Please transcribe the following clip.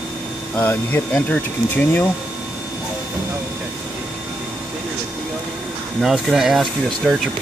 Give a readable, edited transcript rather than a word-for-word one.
You hit enter to continue. Now it's going to ask you to start your